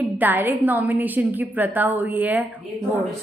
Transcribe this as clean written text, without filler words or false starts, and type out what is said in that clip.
Direct nomination की प्रथा हुई है। वो।